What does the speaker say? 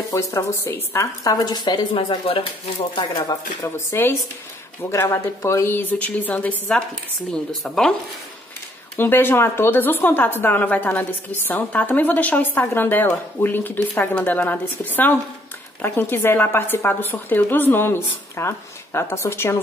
Depois pra vocês, tá? Tava de férias, mas agora vou voltar a gravar aqui pra vocês. Vou gravar depois utilizando esses apliques lindos, tá bom? Um beijão a todas. Os contatos da Ana vai estar na descrição, tá? Também vou deixar o Instagram dela, o link do Instagram dela na descrição, pra quem quiser ir lá participar do sorteio dos nomes, tá? Ela tá sorteando.